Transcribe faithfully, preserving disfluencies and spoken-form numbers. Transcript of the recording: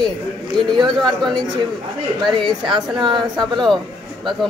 ఈ నియోజకవర్గం నుంచి మరి శాసనసభలో మాకు.